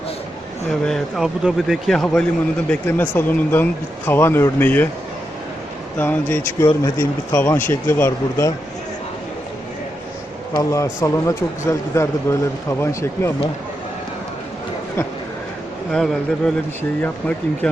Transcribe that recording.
Evet, Abu Dhabi'deki havalimanının bekleme salonundan bir tavan örneği. Daha önce hiç görmediğim bir tavan şekli var burada. Vallahi salona çok güzel giderdi böyle bir tavan şekli ama herhalde böyle bir şey yapmak imkansız.